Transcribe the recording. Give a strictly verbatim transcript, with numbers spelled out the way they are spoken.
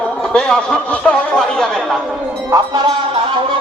পেয়ে অসন্তুষ্ট হয়ে বাড়ি যাবেন না। আপনারা তাড়াহুড়ো।